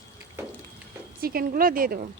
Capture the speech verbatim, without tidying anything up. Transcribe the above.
চিকেনগুলো দিয়ে দেবো।